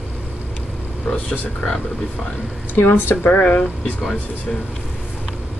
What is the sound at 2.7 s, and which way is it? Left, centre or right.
Speech, left.